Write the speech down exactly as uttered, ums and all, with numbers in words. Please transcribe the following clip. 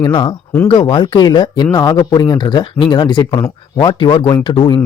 உங்கள் வாழ்க்கையில் என்ன ஆக போறீங்கன்றதை நீங்கள் தான் டிசைட் பண்ணணும். What you are going to do in.